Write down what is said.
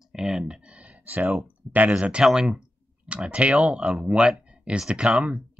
And so that is a telling tale of what is to come.